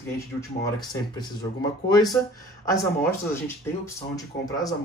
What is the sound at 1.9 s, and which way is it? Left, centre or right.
Speech, centre.